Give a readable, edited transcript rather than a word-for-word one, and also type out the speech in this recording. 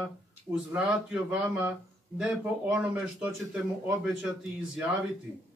Uzvratio vama, ne po onome što ćete mu obećati i izjaviti.